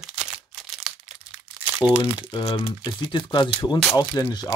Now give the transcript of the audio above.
Und es sieht jetzt quasi für uns ausländisch